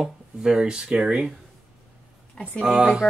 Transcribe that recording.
Very scary. I see an Angry Bird.